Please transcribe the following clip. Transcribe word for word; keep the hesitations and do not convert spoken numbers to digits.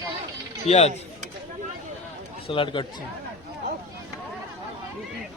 পেঁয়াজ স্যালাড কাটছে।